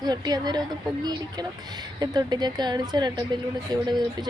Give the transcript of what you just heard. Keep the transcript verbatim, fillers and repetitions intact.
കെട്ടി അന്നേരം ഒന്ന് പൊങ്ങിയിരിക്കണം എന്നിട്ട് ഞാൻ കാണിച്ചു കേട്ടോ. ബലൂണൊക്കെ ഇവിടെ വീർപ്പിച്ച്.